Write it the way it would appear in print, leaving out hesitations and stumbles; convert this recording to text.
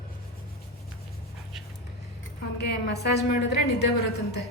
ಅವನಿಗೆ ಮಸಾಜ್ ಮಾಡಿದ್ರೆ ನಿದ್ದೆ ಬರುತ್ತಂತೆ.